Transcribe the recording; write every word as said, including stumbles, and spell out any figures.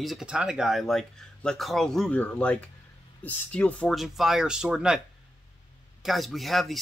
He's a katana guy, like like Karl Ruger, like Steel Forge and Fire, Sword Knife. Guys, we have these.